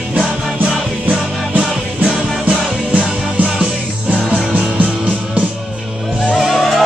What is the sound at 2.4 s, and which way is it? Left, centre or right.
Music, right.